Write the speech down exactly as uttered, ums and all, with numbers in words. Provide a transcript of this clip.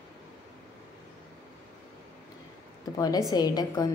ഇതുപോലെ സൈഡൊക്കെ.